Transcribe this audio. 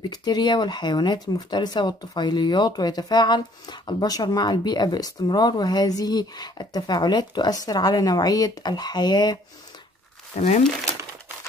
البكتيريا والحيوانات المفترسة والطفيليات، ويتفاعل البشر مع البيئة باستمرار، وهذه التفاعلات تؤثر على نوعية الحياة. تمام.